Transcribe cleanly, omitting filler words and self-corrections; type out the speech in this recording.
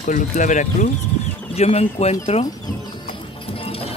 Tecolutla, Veracruz. Yo me encuentro.